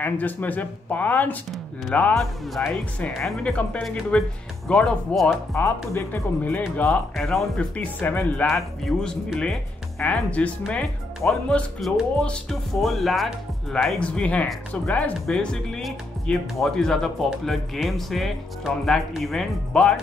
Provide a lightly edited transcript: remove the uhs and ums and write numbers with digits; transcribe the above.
And जिसमें से 5 lakh likes हैं। And when you comparing it with God of War, आपको देखने को मिलेगा अराउंड 57 लाख व्यूज मिले एंड जिसमें almost close to 4 lakh likes भी हैं। So guys, basically ये बहुत ही ज़्यादा पॉपुलर गेम्स है from that event, but.